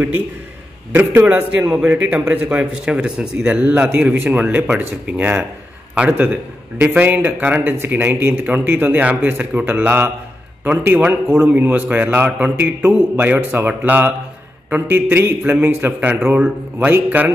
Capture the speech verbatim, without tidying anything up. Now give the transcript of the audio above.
Drift velocity and mobility, temperature coefficient of resistance, இது எல்லாத்தையும் revision ஒன்லேயே படிச்சிருப்பீங்க. அடுத்தது defined current density nineteenth, twentieth வந்து Ampere circuital law, twenty one Coulomb inverse square law, twenty two Biot Savart law, twenty three Fleming's left hand rule, why current.